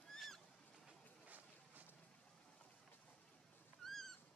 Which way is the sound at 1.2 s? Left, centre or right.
Right.